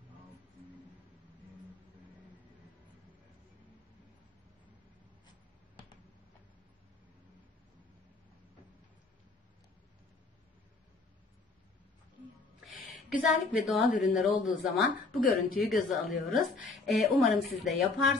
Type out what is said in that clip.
Güzellik ve doğal ürünler olduğu zaman bu görüntüyü göze alıyoruz. Umarım siz de yaparsınız.